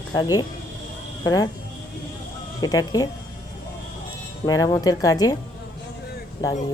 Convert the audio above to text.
আগে তারা সেটাকে মেরামতের কাজে লাগিয়ে।